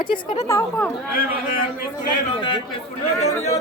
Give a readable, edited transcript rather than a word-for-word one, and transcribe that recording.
25 করে তাও কম।